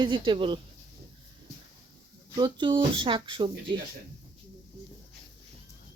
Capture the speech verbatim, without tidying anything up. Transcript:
Vegetable, প্রচুর শাকসবজি।